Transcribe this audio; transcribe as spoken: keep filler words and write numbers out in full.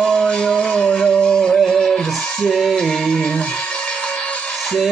You know where to stay.